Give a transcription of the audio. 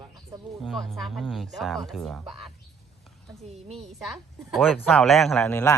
สบู่ก่อน 3,000 กีบแล้ว สามเทื่อ ก่อนละ 10 บาท มันสิมีอีสัง โอ้ย เช้าแลงหั้นแหละนี่ ล้